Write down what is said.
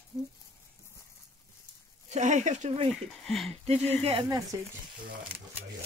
So I have to read. Did you get a message?